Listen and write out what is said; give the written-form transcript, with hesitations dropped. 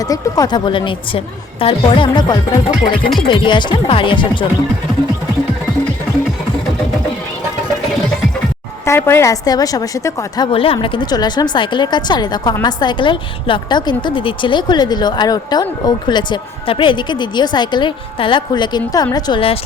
একটু কথা বলে নিচ্ছে। তারপরে আমরা গল্প টল্প করে কিন্তু বেরিয়ে আসলাম বাড়ি আসার জন্য। তারপরে রাস্তায় আবার সবার সাথে কথা বলে আমরা কিন্তু চলে আসলাম সাইকেলের কাছে। আরে দেখো, আমার সাইকেলের লকটাও কিন্তু দিদির ছেলেই খুলে দিল, আর ওরটাও ও খুলেছে। তারপরে এদিকে দিদিও সাইকেলের তালা খুলে কিন্তু আমরা চলে আসলাম।